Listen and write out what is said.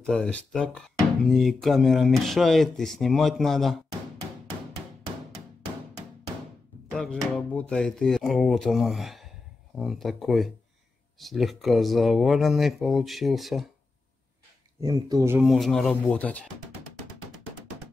То есть так. Мне и камера мешает, и снимать надо. Также работает и вот он. Он такой слегка заваленный получился. Им тоже можно работать.